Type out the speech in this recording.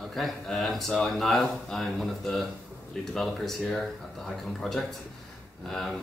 Okay, so I'm Niall. I'm one of the lead developers here at the Hycon project.